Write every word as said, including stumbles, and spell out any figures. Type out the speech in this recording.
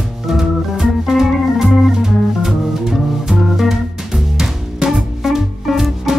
(no speech)